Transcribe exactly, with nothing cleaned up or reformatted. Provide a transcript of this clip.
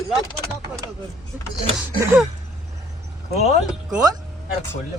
Lock कर, lock कर, lock कर. खोल. कोण? अरे खोल.